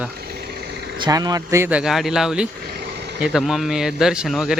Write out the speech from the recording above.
छान वाटतं इथं गाडी लावली, इथं मम्मी दर्शन वगैरे.